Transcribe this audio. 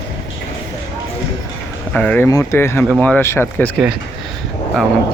আর এই মুহূর্তে আমি মহারাজ সাতকে আজকে।